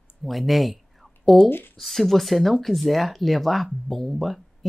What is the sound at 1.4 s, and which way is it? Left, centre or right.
Speech, left.